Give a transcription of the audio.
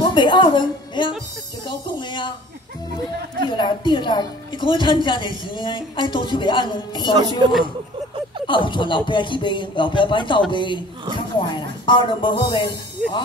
我卖鸭卵。哎呀，就甲我讲的啊。对啦对啦。伊讲伊趁诚济钱，爱多少卖鸭卵。多少？啊，有带老爸去卖，老爸摆走卖。较坏啦，鸭卵无好卖。啊。